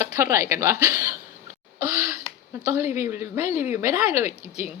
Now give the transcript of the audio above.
สักเท่าไหร่กันวะ มันต้องรีวิวไม่รีวิวไม่ได้เลยจริงๆ